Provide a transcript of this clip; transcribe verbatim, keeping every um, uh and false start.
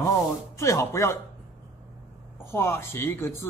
然后最好不要画写一个字。